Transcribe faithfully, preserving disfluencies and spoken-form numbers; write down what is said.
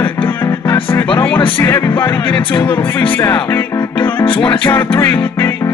But I wanna see everybody get into a little freestyle. So on the count of three.